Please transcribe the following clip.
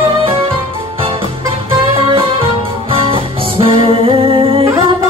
Svømmer.